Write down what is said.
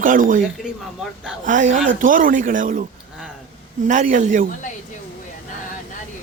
કાળું હોય. રેકડીમાં મળતા હોય. હા, એ ઓલું ધોરું નીકળે ઓલું. હા. નારિયેલ જેવું. મલાઈ જેવું હોય, આ નારિયેળ.